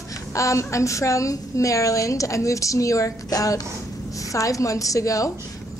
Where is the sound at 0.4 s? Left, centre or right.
Left.